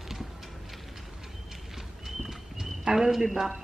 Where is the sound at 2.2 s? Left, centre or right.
Centre.